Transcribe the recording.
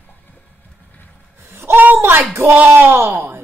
Oh my god!